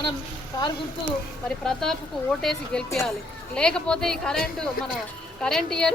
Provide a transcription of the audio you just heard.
మనం కారు గుర్తు మరి ప్రతాప్కు ఓటేసి గెలిపించాలి. లేకపోతే ఈ కరెంటు మన కరెంట్ ఇయర్.